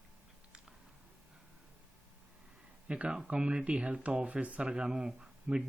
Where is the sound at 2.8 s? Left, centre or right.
Right.